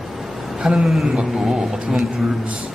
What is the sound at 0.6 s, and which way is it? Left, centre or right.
Speech, centre.